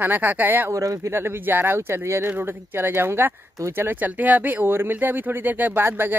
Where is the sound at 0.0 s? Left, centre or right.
Right.